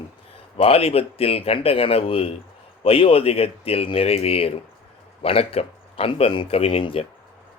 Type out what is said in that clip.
வாலிபத்தில் கண்ட கனவு வயோதிகத்தில் நிறைவேறும். வணக்கம். அன்பன் கவிநெஞ்சன்.